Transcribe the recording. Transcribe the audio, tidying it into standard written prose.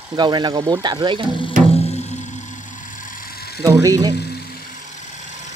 Gầu này là gầu 4 tạ rưỡi nhá. Gầu rin ấy.